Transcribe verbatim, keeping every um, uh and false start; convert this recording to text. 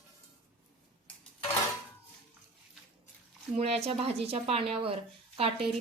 मुळ्याच्या भाजीच्या पाण्यावर काटेरी.